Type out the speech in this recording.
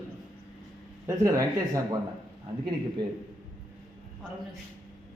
తెలుసు కదా, వెంకటేశ్వర స్వామి కొండ, అందుకే నీకు పేరు.